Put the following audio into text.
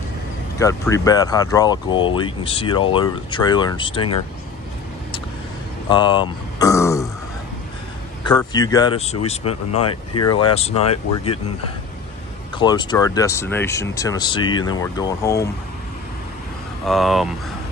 Got a pretty bad hydraulic oil leak. You can see it all over the trailer and Stinger. Curfew got us, so we spent the night here last night. We're getting close to our destination, Tennessee, and then we're going home.